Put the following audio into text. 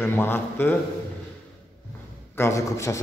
Manatdır. Qazı kupçası.